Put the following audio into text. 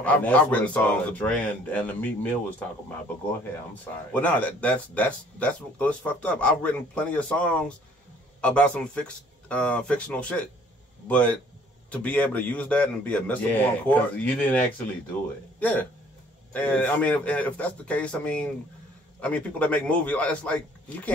I've written songs. Dre and the Meek Mill was talking about, but go ahead. I'm sorry. Well, no, that's what's fucked up. I've written plenty of songs about some fictional shit, but to be able to use that and be admissible in court, you didn't actually do it. Yeah, and I mean, if that's the case, I mean, people that make movies, it's like you can't.